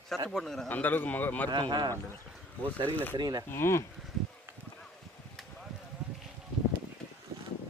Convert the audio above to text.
Shirt போட்டுக்கிறேன். அந்த அளவுக்கு மருத்துவம் குணம் கொண்டது. ஓ, சரிங்கண்ணா சரிங்கண்ணா. ம்.